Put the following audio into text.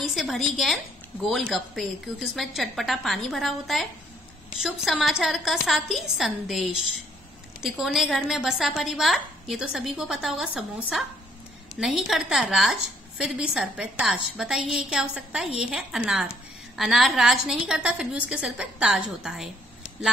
से भरी गेंद, गोल गप्पे, क्योंकि उसमें चटपटा पानी भरा होता है। शुभ समाचार का साथी संदेश। तिकोने घर में बसा परिवार, ये तो सभी को पता होगा, समोसा। नहीं करता राज फिर भी सर पे ताज, बताइए ये क्या हो सकता है? ये है अनार। अनार राज नहीं करता फिर भी उसके सर पे ताज होता है।